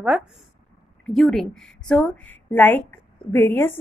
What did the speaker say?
our urine. So like various